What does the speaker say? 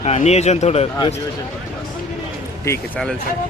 हां, नियोजन थोडं. हा, नियोजन. ठीक आहे, चालेल चालेल.